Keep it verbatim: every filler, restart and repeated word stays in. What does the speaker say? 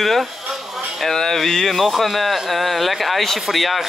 En dan hebben we hier nog een, een lekker ijsje voor de jarige.